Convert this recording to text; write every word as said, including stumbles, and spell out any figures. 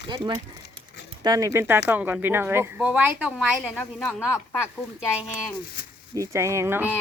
มา ตอนนี้เป็นตากล้องก่อนพี่น้องเอ้ย บ่บ่ไว้ต้องไว้เลยเนาะพี่น้องเนาะภาคภูมิใจแฮง ดีใจแฮงเนาะ แม่